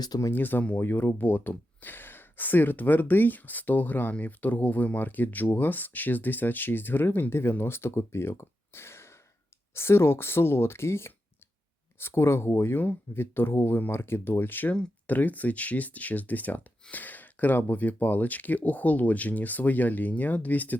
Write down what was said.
Мені за мою роботу. Сир твердий 100 грамів торгової марки Джугас 66 гривень 90 копійок. Сирок солодкий з курагою від торгової марки Дольче 36,60. Крабові палички охолоджені, своя лінія 200.